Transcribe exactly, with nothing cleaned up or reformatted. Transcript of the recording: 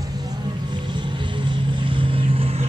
(no speech)